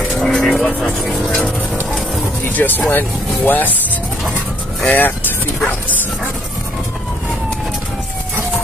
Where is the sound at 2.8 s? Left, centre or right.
Left.